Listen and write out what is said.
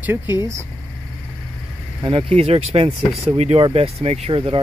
Two keys. I know keys are expensive, so we do our best to make sure that our